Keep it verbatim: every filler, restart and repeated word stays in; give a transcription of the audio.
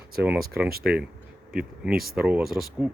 Це у нас кронштейн під міст старого зразку.